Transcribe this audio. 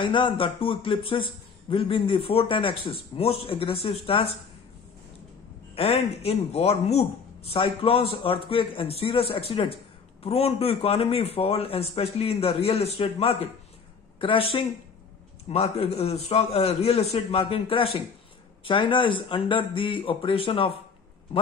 China, the two eclipses will be in the 410 axis, most aggressive stance and in war mood, cyclones, earthquake and serious accidents, prone to economy fall, and especially in the real estate market. Crashing market, stock, real estate market crashing. China is under the operation of